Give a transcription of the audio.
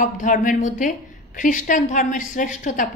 সব ধর্মের মধ্যে খ্রিস্টান ধর্মের শ্রেষ্ঠতা।